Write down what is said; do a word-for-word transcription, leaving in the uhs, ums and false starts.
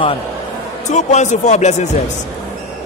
Two points to four Blessing Serves.